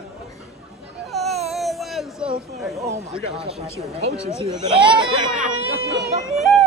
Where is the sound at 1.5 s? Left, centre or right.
Centre.